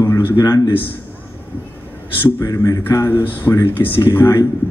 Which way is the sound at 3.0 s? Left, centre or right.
Left.